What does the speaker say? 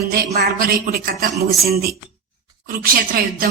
బార్బరీకుడి కథ ముగిసింది. కురుక్షేత్ర యుద్ధం.